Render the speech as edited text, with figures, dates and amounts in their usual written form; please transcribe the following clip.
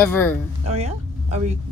Ever. Oh yeah? Are we?